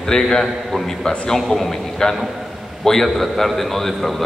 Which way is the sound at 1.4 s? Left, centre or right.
Centre.